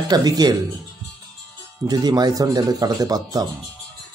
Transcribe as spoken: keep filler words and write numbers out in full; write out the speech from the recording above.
একটা বিকেল যদি মাইথন ড্যামে কাটাতে পারতাম।